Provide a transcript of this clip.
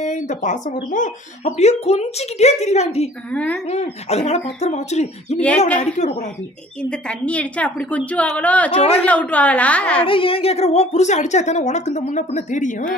இந்த பாசம் வருமோ அப்படியே கொஞ்சிக்கிட்டே திரிவாண்டி. அதனால பத்திரமா வச்சுரு, இனிமேல் அவனை அடிக்க விடக்கூடாது. இந்த தண்ணி அடிச்சா அப்படி கொஞ்சுவாங்களோ, சோறுல விட்டுவாங்களா? அட ஏன் கேக்குற, உன் புருஷன் அடிச்சா தானே உனக்கு இந்த முன்ன பின்ன தெரியும்.